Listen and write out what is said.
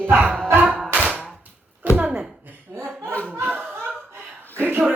빡빡. 끝났네. 그렇게 어려.